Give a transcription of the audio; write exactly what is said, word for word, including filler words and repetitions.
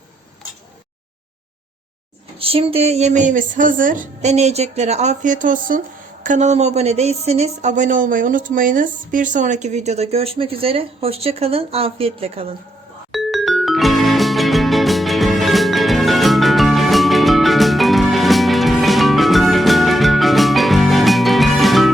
Şimdi yemeğimiz hazır. Deneyeceklere afiyet olsun. Kanalıma abone değilseniz abone olmayı unutmayınız. Bir sonraki videoda görüşmek üzere. Hoşça kalın, afiyetle kalın.